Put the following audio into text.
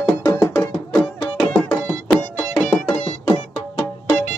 (no speech)